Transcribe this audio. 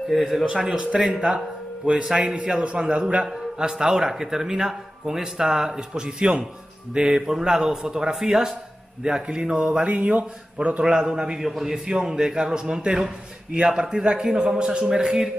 Que desde los años 30 pues ha iniciado su andadura hasta ahora, que termina con esta exposición de, por un lado, fotografías de Aquilino Baliño, por otro lado, una videoproyección de Carlos Montero, y a partir de aquí nos vamos a sumergir.